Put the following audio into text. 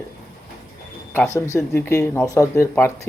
কাসেম সিদ্দিকী নওশাদের প্রার্থী।